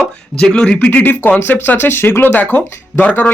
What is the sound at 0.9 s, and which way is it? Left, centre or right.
Speech, left.